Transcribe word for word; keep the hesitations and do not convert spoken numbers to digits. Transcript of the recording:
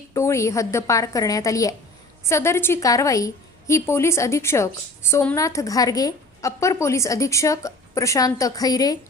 टोळी हद्दपार करण्यात आली आहे. सदरची कारवाई ही पोलीस अधीक्षक सोमनाथ घारगे, अप्पर पोलीस अधीक्षक प्रशांत खैरे.